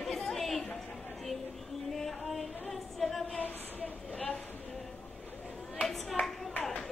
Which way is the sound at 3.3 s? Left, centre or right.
Left.